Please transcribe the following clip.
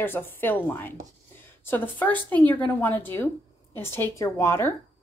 There's a fill line. So the first thing you're going to want to do is take your water.